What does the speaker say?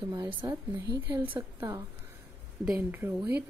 तुम्हारे साथ नहीं खेल सकता। Then Rohit.